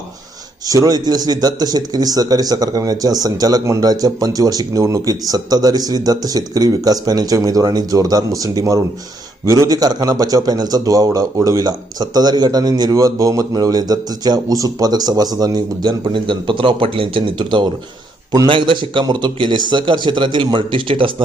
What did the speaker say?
शिरोळ येथील श्री दत्त शेतकरी सहकारी साखर कारखान्याच्या संचालक मंडळाच्या पंचवार्षिक निवडणुकीत सत्ताधारी श्री दत्त शेतकरी विकास पॅनेलच्या उमेदवारांनी जोरदार मुसंडी मारून विरोधी कारखाना बचाव पॅनलचा धुवा उडविला. सत्ताधारी गटाने निर्विवाद बहुमत मिळवले. दत्तच्या ऊस उत्पादक सभासदांनी उद्यान पंडित गणपतराव पाटील यांच्या नेतृत्वावर पुन्हा एकदा शिक्कामोर्तब केले. सहकार क्षेत्रातील मल्टीस्टेट असणाऱ्या.